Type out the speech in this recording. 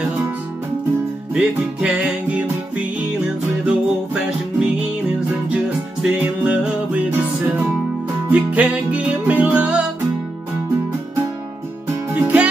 Else. If you can't give me feelings with old-fashioned meanings, then just stay in love with yourself. You can't give me love. You can't.